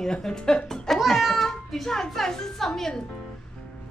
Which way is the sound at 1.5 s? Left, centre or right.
Centre.